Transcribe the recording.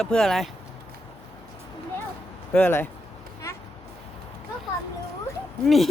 เพื่ออะไร เพื่ออะไร เพื่อความรู้ นี่